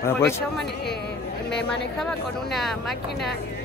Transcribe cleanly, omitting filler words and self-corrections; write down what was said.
Porque yo me manejaba con una máquina.